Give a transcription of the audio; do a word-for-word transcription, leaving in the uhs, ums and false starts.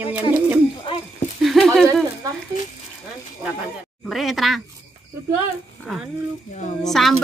Nyem nyem nyem. Mrene tra. Sambel.